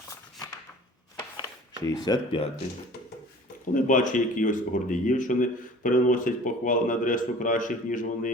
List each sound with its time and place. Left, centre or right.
1.8 s speech: centre
3.8 s speech: left